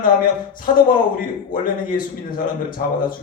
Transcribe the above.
하면 사도 바울이 원래는 예수 믿는 사람들 잡아다.